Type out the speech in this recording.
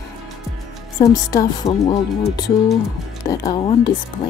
Some stuff from World War II that are on display.